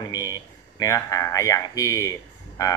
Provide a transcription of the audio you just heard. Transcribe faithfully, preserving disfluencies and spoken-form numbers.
มีเนื้อหาอย่างที่